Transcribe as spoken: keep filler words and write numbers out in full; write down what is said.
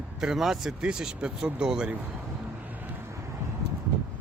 тринадцять тисяч п'ятсот доларів.